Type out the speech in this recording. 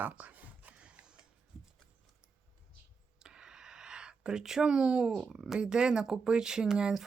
Так. Причому йде накопичення.